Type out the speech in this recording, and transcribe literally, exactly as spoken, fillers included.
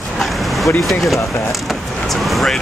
What do you think about that? It's a great